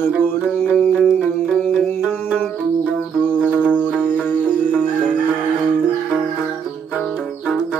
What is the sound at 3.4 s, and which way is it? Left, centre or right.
Music, centre.